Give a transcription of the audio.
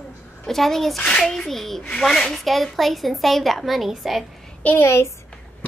Which I think is crazy. Why not just go to the place and save that money? So, anyways.